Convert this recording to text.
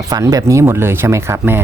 ฝันแบบนี้หมดเลยใช่ไหมครับแม่?